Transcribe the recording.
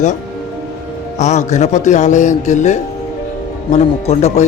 ఆ గణపతి ఆలయంకి వెళ్ళి మనము కొండపై.